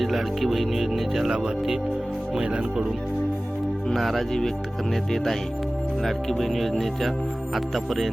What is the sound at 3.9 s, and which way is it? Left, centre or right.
Speech, centre.